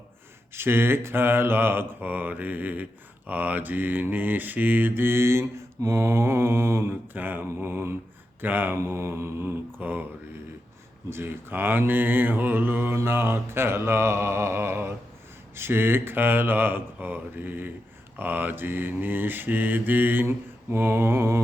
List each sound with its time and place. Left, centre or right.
0.5 s mantra: right
7.1 s mantra: right
7.4 s speech: right
8.4 s mantra: right
8.8 s speech: right
11.1 s mantra: right
13.0 s speech: right
15.5 s mantra: right
20.2 s speech: right